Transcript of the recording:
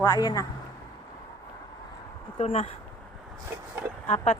Ayan na. Ito na. Apat.